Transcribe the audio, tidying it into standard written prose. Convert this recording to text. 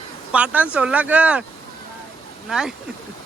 पाटान सोडला ग नाही.